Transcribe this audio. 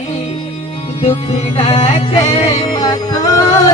दुखड़ा के मतो।